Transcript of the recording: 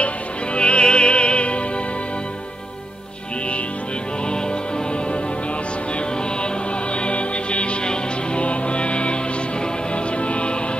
Dziś gdy wokół nas niepokój, gdzie się człowiek schronić ma?